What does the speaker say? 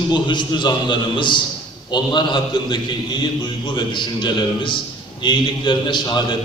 Bu hüsnü zanlarımız, onlar hakkındaki iyi duygu ve düşüncelerimiz, iyiliklerine şehadet.